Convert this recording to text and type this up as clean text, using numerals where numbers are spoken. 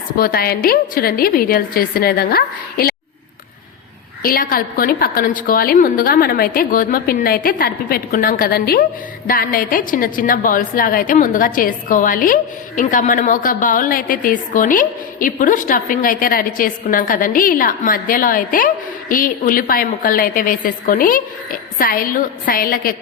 పోతాయండి. చూడండి, వీడియోలు చేస్తున్న విధంగా ఇలా కలుపుకొని పక్కన ఉంచుకోవాలి. ముందుగా మనమైతే గోధుమ పిండిని అయితే తడిపి పెట్టుకున్నాం కదండి, దాన్ని అయితే చిన్న చిన్న బౌల్స్ లాగా అయితే ముందుగా చేసుకోవాలి. ఇంకా మనం ఒక బౌల్ని అయితే తీసుకొని ఇప్పుడు స్టఫింగ్ అయితే రెడీ చేసుకున్నాం కదండి. ఇలా మధ్యలో అయితే ఈ ఉల్లిపాయ ముక్కలను అయితే వేసేసుకొని సైడ్లకి.